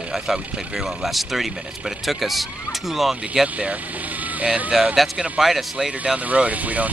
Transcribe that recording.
I thought we played very well in the last 30 minutes, but it took us too long to get there, and that's going to bite us later down the road if we don't.